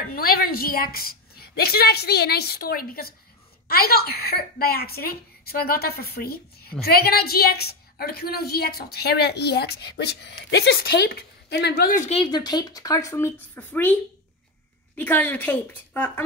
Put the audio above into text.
Noivern GX. This is actually a nice story because I got hurt by accident, so I got that for free. Dragonite GX, Articuno GX, Altaria EX, which this is taped, and my brothers gave their taped cards for me for free because they're taped. But I'm